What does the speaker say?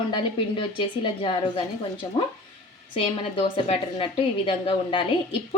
ఉండాలి పిండి వచ్చేసి ఇలా జారుగానే కొంచెము సేమ్ మన దోశ బ్యాటర్ ఉన్నట్టు ఈ విధంగా ఉండాలి. ఇప్పుడు.